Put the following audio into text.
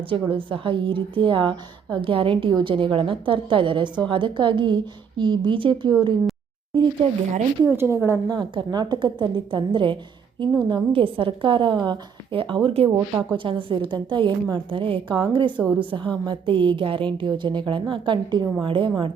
ರಾಜ್ಯಗಳು ಸಹ ಈ ರೀತಿಯ ಗ್ಯಾರಂಟಿ ಯೋಜನೆಗಳನ್ನು ತರ್ತಾ ಇದ್ದಾರೆ. ಸೊ ಅದಕ್ಕಾಗಿ ಈ ಬಿಜೆಪಿಯವರು ಈ ರೀತಿಯ ಗ್ಯಾರಂಟಿ ಯೋಜನೆಗಳನ್ನು ಕರ್ನಾಟಕದಲ್ಲಿ ತಂದರೆ ಇನ್ನು ನಮಗೆ ಸರ್ಕಾರ ಅವ್ರಿಗೆ ಓಟ್ ಹಾಕೋ ಚಾನ್ಸಸ್ ಇರುತ್ತೆ ಅಂತ ಏನು ಮಾಡ್ತಾರೆ, ಕಾಂಗ್ರೆಸ್ ಅವರು ಸಹ ಮತ್ತೆ ಈ ಗ್ಯಾರಂಟಿ ಯೋಜನೆಗಳನ್ನು ಕಂಟಿನ್ಯೂ ಮಾಡೇ ಮಾಡ್ತಾರೆ.